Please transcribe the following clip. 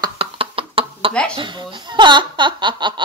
Vegetables?